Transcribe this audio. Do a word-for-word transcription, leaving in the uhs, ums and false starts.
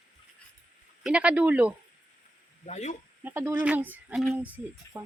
Pinakadulo. Layo. Pinakadulo ng ano ng si.